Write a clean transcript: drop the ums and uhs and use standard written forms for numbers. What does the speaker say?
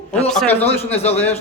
О, а казали, що незалежно.